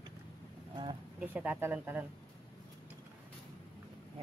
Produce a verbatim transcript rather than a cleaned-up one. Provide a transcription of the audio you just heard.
Ah, hindi siya tatalon-talon.